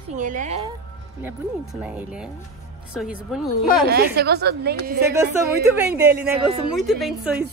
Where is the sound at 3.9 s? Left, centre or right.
Right.